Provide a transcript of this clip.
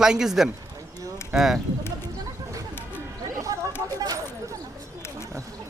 Flying kiss দেন। হ্যাঁ।